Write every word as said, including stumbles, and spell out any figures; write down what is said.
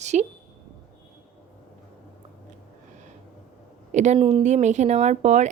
এটা নুন দিয়ে মেখে নেওয়ার পর।